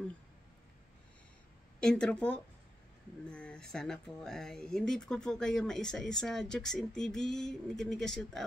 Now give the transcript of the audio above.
Intro po na sana po ay hindi ko po kayo maisa-isa. Jokes in TV, mega mega shout out.